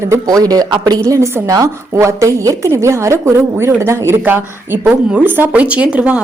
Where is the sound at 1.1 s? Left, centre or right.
Right.